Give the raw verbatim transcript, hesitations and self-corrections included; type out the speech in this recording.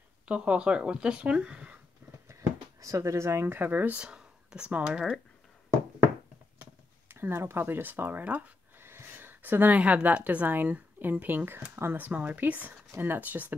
The whole heart with this one. So the design covers the smaller heart, and that'll probably just fall right off. So then I have that design in pink on the smaller piece, and that's just the